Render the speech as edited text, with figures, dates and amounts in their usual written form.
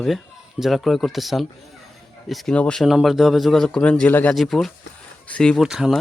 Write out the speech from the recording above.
যারা ক্রয় করতে চান স্ক্রিনে অবশ্যই নাম্বার দেওয়া হবে, যোগাযোগ করবেন। জেলা গাজীপুর, শ্রীপুর থানা।